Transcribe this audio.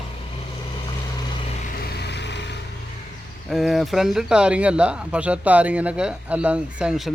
Front tarring അല്ല, പക്ഷേ ടാറിങ്ങിനൊക്കെ എല്ലാം സാങ്ഷൻ.